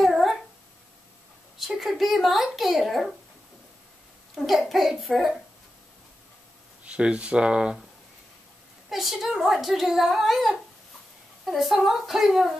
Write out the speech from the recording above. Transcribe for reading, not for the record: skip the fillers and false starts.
Carer. She could be my carer and get paid for it. She's But she don't want to do that either. And it's a lot cleaner.